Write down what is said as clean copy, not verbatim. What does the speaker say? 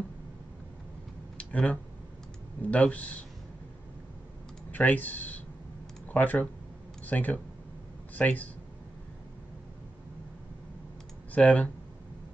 Uno, dos, tres, cuatro, cinco, seis, 7.